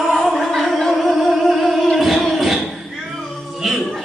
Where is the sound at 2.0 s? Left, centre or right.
Centre.